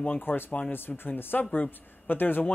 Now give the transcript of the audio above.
One correspondence between the subgroups, but there's a